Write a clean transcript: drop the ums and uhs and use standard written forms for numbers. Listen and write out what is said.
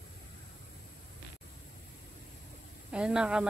Ayan mga.